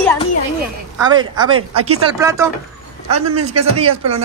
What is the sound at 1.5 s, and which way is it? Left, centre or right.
Speech, right.